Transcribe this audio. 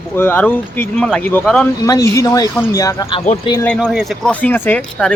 আৰু কেইদিনমান লাগিব, কাৰণ ইমান ইজি নহয় এইখন নিয়া। আগৰ ট্ৰেইন লাইনৰ সেই আছে, ক্ৰচিং আছে তাৰে।